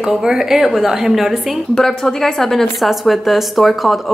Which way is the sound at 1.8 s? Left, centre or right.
Centre.